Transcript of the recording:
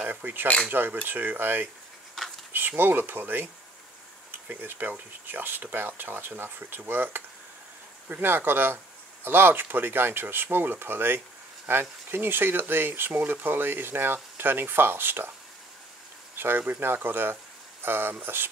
If we change over to a smaller pulley, I think this belt is just about tight enough for it to work. We've now got a large pulley going to a smaller pulley, and can you see that the smaller pulley is now turning faster? So we've now got a